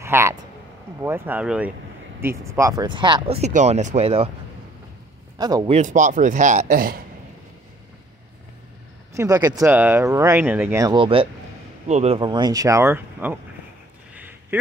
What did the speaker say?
Hat. Boy, that's not really a decent spot for his hat. Let's keep going this way, though. That's a weird spot for his hat. Seems like it's raining again a little bit. A little bit of a rain shower. Oh.